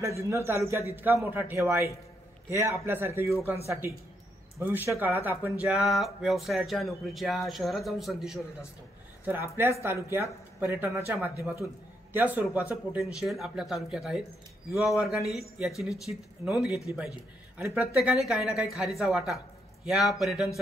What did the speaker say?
आपल्या जुन्नर तालुक्यात इतका मोठा ठेवा आहे, हे आपल्यासारख्या युवकांसाठी भविष्य काळात आपण ज्या व्यवसायाच्या नोकरीच्या शहरात जाऊन संधी शोधत असतो, तर आपल्याच तालुक्यात पर्यटनाच्या माध्यमातून त्या स्वरूपाचं पोटेन्शियल आपल्या तालुक्यात आहे. युवा वर्गाने याची निश्चित नोंद घेतली पाहिजे आणि प्रत्येकाने काही ना काही खारीचा वाटा या पर्यटन.